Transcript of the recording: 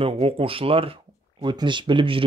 Оқушылар, өтініш, біліп жүре.